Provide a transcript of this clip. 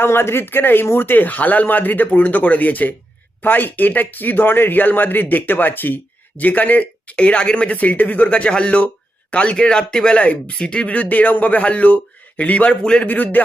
মাদ্রিদকে না এই মুহূর্তে হালাল মাদ্রিদে পরিণত করে দিয়েছে। ভাই, এটা কি ধরনের রিয়াল মাদ্রিদ দেখতে পাচ্ছি, যেখানে এর আগের ম্যাচে সেল্টা ভিগোর কাছে হারলো, কালকে রাত্রিবেলায় সিটির বিরুদ্ধে এরকমভাবে হারলো, লিভারপুলের বিরুদ্ধে।